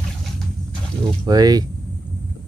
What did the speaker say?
Phi.